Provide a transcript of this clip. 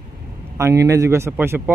Anginnya juga sepoi-sepoi.